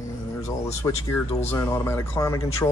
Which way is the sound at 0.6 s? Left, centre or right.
Centre.